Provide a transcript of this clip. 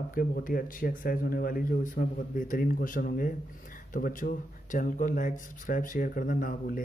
आपके बहुत ही अच्छी एक्सरसाइज होने वाली, जो इसमें बहुत बेहतरीन क्वेश्चन होंगे। तो बच्चों चैनल को like, subscribe, share करना ना भूलें।